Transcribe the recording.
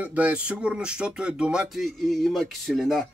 Да е сигурно, защото е домати и има киселина.